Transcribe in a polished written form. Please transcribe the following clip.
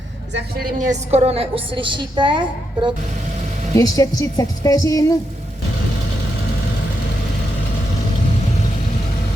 Za chvíli mě skoro neuslyšíte. Ještě 30 vteřin.